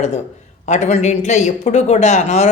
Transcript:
అటువంటి ఇంట్లో ఎప్పుడూ కూడా.